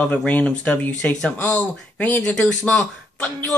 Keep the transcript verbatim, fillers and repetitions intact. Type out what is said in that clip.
All the random stuff you say something, oh, your hands are too small. Fuck you.